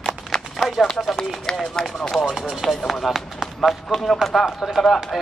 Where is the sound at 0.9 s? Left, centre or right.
Centre.